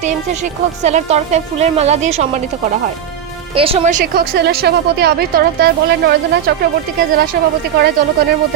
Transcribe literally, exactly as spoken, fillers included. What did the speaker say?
TMC শিক্ষক সেলের তরফে ফুলের মালা দিয়ে সম্মানিত করা হয়। এ সময় শিক্ষক সেলের সভাপতি আবির তরফদার বলেন, নরেন্দ্রনাথ চক্রবর্তীকে জেলা সভাপতি করায় জনগণের মধ্যে।